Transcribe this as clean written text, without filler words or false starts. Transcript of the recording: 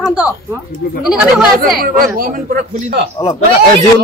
Eneka bi hoi ase. Government para khuli da. Olop.